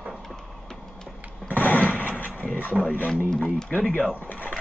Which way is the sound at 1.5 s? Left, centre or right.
Left.